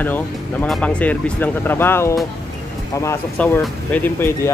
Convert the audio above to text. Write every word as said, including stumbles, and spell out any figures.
Ano, na mga pang-service lang sa trabaho, pamasok sa work, pwedeng pwede yan.